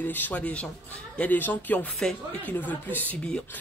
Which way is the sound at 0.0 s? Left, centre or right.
Left.